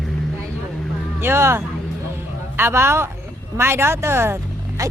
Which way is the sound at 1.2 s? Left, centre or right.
Right.